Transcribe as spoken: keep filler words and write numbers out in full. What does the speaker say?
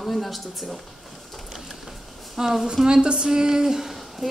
И нашата цел. А, в момента се